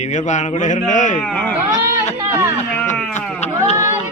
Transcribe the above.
గారు బాగానే కూడా.